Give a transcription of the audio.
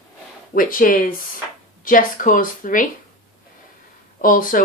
which is Just Cause 3, also